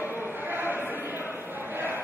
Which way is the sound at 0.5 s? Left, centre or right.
Right.